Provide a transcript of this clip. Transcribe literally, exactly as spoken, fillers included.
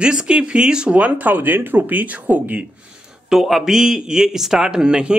जिसकी fees one thousand rupees होगी। तो अभी ये स्टार्ट नहीं।